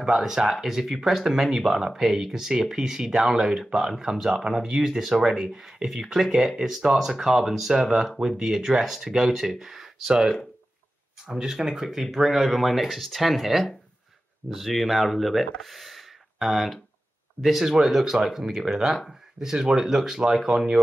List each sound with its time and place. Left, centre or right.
0.0 s speech: centre